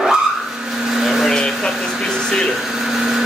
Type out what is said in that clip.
And we're going to cut this piece of cedar.